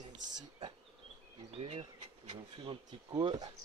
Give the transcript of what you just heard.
Ici, ouvrir, j'en fume un petit coup.